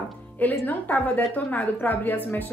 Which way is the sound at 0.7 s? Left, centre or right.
Left.